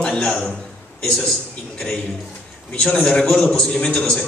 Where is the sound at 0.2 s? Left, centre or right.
Centre.